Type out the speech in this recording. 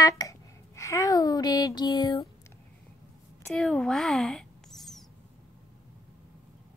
How did you do what?